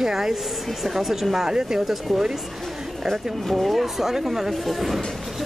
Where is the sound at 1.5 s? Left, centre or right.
Right.